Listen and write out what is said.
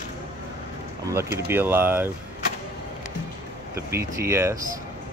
I'm lucky to be alive. The BTS.